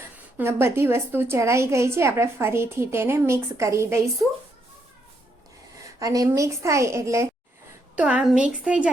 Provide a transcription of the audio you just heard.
બધી વસ્તુ ચડાઈ ગઈ છે. આપણે ફરીથી તેને મિક્સ કરી દઈશું અને મિક્સ થાય એટલે તો આ મિક્સ થઈ જાય.